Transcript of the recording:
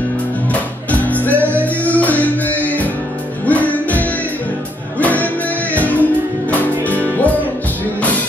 Stay with me, with me, with me. Won't you?